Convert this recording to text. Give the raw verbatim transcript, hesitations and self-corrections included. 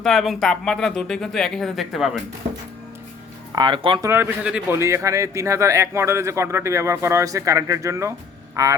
এবং তাপমাত্রা দুটোই কিন্তু একই সাথে দেখতে পাবেন। আর কন্ট্রোলারের বিষয়ে যদি বলি, এখানে তিন হাজার এক মডেলের যে কন্ট্রোলারটি ব্যবহার করা হয়েছে কারেন্টের জন্য, আর।